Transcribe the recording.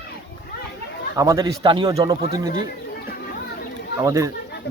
আমাদের স্থানীয় জনপ্রতিনিধি, আমাদের।